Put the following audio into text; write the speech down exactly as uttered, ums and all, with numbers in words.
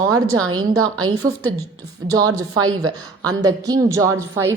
George ஐந்தாம் ஐ fifth George five அந்த king George five.